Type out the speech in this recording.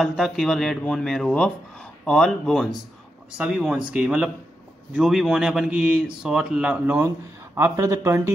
निकालता केवल red bone marrow of all bones, सभी बोन्स के, मतलब जो भी बोन है अपन की short long. After the 20।